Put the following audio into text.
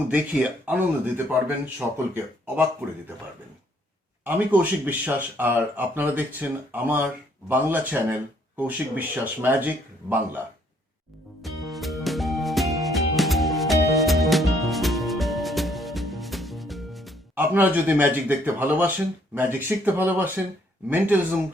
দেখিয়ে আনন্দ দিতে পারবেন, সকলকে অবাক করে দিতে পারবেন। আমি কৌশিক বিশ্বাস, আর আপনারা দেখছেন আমার বাংলা চ্যানেল কৌশিক বিশ্বাস ম্যাজিক বাংলা। আপনারা যদি ম্যাজিক দেখতে ভালোবাসেন, ম্যাজিক শিখতে ভালোবাসেন, মেন্টালিজম।